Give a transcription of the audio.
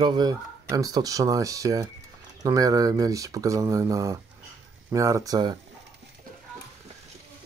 M113. Numery mieliście pokazane na miarce.